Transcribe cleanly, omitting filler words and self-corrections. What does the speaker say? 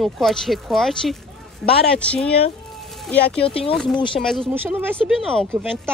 O corte recorte, baratinha. E aqui eu tenho uns murcha, mas os murcha não vai subir não, que o vento tá